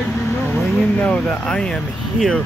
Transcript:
Well, you know that I am here.